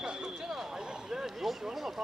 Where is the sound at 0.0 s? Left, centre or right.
Right.